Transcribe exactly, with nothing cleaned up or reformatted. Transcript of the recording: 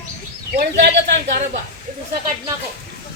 કોણ જાય તાન ઘરે બા, એ ડુસા કાઢ નાખો.